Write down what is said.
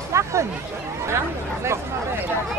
Lachen.